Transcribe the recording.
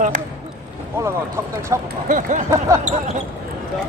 올라가면 탁 차고 가.